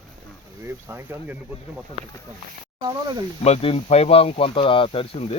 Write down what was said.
రేపు సాయంకాలం ఎన్ని పొద్దున్న మొత్తం చూపిస్తాను. మరి దీని పై భాగం కొంత తడిసింది.